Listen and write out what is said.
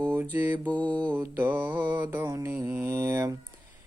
Buji Buddho dhoni.